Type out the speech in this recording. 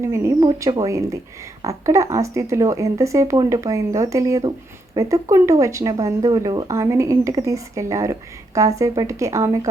విని మూర్ఛపోయింది. అక్కడ ఆ స్థితిలో ఎంతసేపు ఉండిపోయిందో తెలియదు. వెతుక్కుంటూ వచ్చిన బంధువులు ఆమెని ఇంటికి తీసుకెళ్లారు. కాసేపటికి ఆమె.